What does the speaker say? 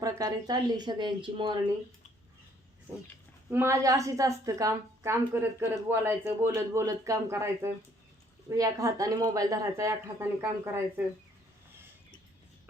प्रकारे चालली सगळ्यांची मॉर्निंग. माझ्या अशीच असतं काम. काम करत करत बोलायचं, बोलत बोलत काम करायचं. एक हाताने मोबाईल धरायचा, एक हाताने काम करायचं.